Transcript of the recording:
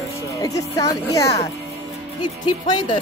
So. It just sounded, yeah. He played this.